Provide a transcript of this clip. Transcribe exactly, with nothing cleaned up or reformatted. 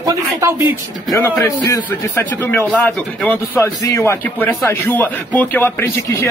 Quando ele soltar o beat. Eu não preciso de sete do meu lado, eu ando sozinho aqui por essa rua, porque eu aprendi que